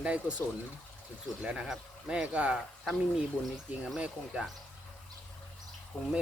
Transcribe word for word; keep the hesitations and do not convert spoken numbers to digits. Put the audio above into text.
ได้กุศลสุดๆแล้วนะครับ แม่ก็ถ้าไม่มีบุญจริงๆอะแม่คงจะ คงไม่